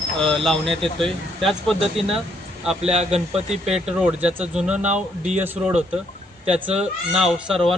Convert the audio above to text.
लावण्यात येतोय. त्याच पद्धतीनं आपल्या गणपती पेठ रोड, ज्याचं जुनं नाव DS road होतं, त्याचं नाव सर्वांना.